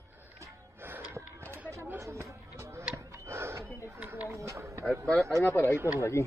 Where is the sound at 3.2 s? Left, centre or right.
Right.